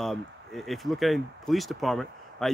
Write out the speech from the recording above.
If you look at any police department,